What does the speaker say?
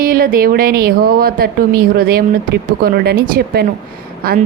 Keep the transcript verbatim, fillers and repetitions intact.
దేవుడైన యెహోవా తట్టు మీ హృదయమును త్రిప్పుకొనుడని చెప్పెను.